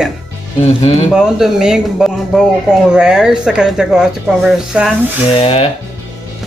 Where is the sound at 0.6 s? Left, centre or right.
Left.